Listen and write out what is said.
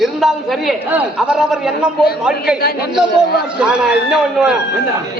இருந்தாலும் சரி, அவரவர் எண்ணம் போல் வாழ்க்கை. எண்ணம் போல் வாழ்க்கை. ஆனா என்ன ஒண்ணு?